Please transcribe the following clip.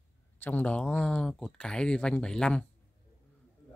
Trong đó cột cái thì vanh 75.